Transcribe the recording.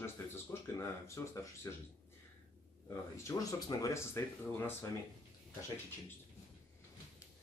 Остается с кошкой на всю оставшуюся жизнь. Из чего же, собственно говоря, состоит у нас с вами кошачья челюсть?